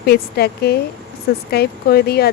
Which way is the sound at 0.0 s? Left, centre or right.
Left.